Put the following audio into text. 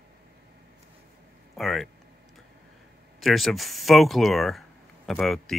All right. There's some folklore about